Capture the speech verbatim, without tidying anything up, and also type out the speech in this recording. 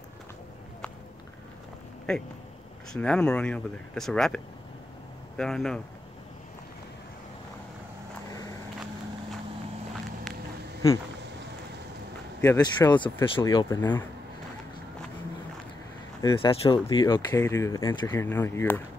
Hey, there's an animal running over there. That's a rabbit. I don't know. Hmm. Yeah, this trail is officially open now. It is actually okay to enter here now. You're